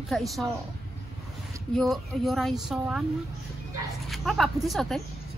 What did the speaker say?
Gak iso yo ora iso anu. Ah, Pak Budi syuting.